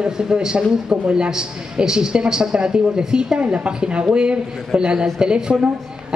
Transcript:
Los centros de salud como en los sistemas alternativos de cita, en la página web o en el teléfono.